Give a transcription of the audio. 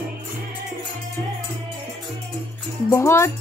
बहुत।